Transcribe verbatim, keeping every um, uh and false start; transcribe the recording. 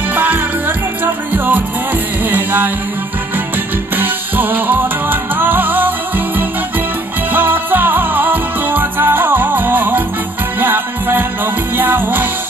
บ้านเรือนของเจ้าประโยชน์เทใด โอ้นวลน้อง ขอจองตัวเจ้า อยากเป็นแฟนดงเยา